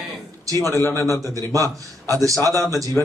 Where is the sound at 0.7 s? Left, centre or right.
Left.